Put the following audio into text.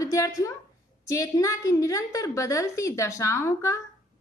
विद्यार्थियों, चेतना की निरंतर बदलती दशाओं का।